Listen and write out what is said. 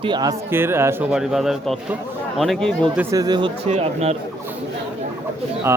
আজকের সুপারি বাজারের তথ্য। অনেকেই বলতেছে যে হচ্ছে আপনার।